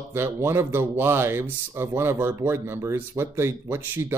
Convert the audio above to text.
That one of the wives of one of our board members, what she